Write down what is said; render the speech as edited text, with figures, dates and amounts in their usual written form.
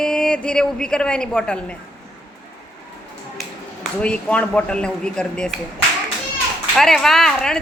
ધીરે ઊભી કરવાની બોટલને. જોઈ કોણ બોટલને ઊભી કરી દેશે. અરે વાહ, રણ.